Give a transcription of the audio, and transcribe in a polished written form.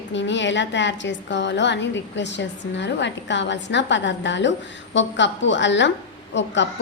చట్నీని ఎలా తయారు చేసుకోవాలో అని రిక్వెస్ట్ చేస్తున్నారు. వాటికి కావాల్సిన పదార్థాలు: 1 కప్పు అల్లం, 1 కప్పు.